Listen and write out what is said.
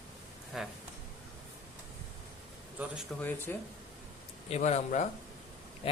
হ্যাঁ, যথেষ্ট হয়েছে। এবার আমরা